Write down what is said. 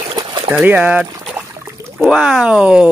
Kita lihat. Wow.